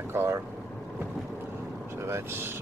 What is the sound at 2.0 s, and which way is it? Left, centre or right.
Speech, right.